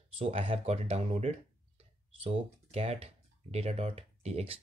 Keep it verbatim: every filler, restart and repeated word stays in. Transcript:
So I have got it downloaded. So cat data dot txt.